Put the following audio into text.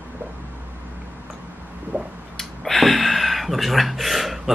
我不行了，我。